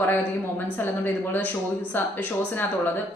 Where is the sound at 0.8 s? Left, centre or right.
Left.